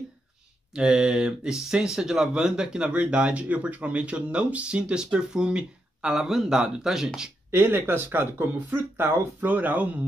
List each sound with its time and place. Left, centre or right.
0.7 s speech: centre
7.5 s speech: right